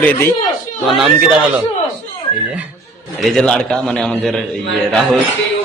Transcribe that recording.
দিই। তোমার নাম কি তা বলো? এই যে লাড়কা, মানে আমাদের রাহুল।